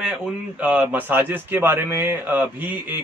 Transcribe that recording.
मैं उन मसाजेस के बारे में भी एक